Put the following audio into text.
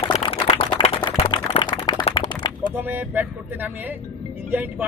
প্রথমে ব্যাট করতে নামিয়ে ইঞ্জিনিয়ারিং।